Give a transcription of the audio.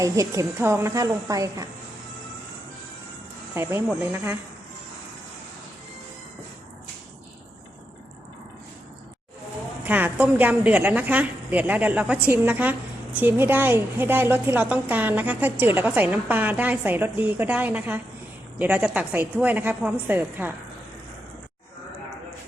เห็ดเข็มทองนะคะ ลงไปค่ะ ใส่ไปให้หมดเลยนะคะ ค่ะ ต้มยำเดือดแล้วนะคะ เดือดแล้วเดี๋ยวเราก็ชิมนะคะ ชิมให้ได้รสที่เราต้องการนะคะ ถ้าจืดเราก็ใส่น้ำปลาได้ใส่รสดีก็ได้นะคะ เดี๋ยวเราจะตักใส่ถ้วยนะคะ พร้อมเสิร์ฟค่ะ